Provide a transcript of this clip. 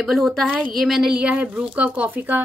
होता है। ये मैंने लिया है ब्रू का कॉफी का।